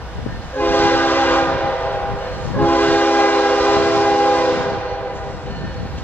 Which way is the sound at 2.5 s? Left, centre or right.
Left.